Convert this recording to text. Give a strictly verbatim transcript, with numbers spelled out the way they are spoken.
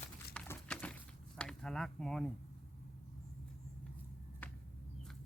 ใส่ทะลักหมอนี่